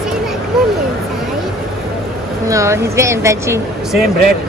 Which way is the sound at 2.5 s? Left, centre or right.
Centre.